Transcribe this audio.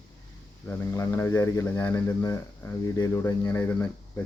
അല്ല, നിങ്ങളങ്ങനെ വിചാരിക്കില്ല ഞാനിരുന്ന് വീഡിയോയിലൂടെ ഇങ്ങനെ ഇരുന്ന്.